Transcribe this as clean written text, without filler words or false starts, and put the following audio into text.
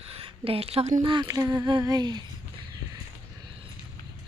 แดดร้อนมากเลย